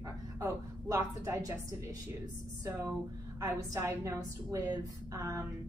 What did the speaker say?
Oh, lots of digestive issues. So I was diagnosed with